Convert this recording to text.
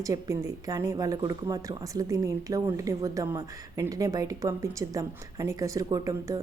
చెప్పింది. కానీ వాళ్ళ కొడుకు మాత్రం అసలు దీన్ని ఇంట్లో ఉండనివ్వద్దమ్మా, వెంటనే బయటికి పంపించిద్దాం అని కసురుకోవటంతో.